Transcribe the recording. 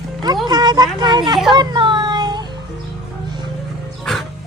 ทักทายทักทายนะเพื่อนหน่อย